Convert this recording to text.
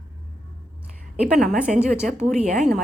இப்போ நம்ம செஞ்சு வச்ச பூரியை இந்த மாதிரி.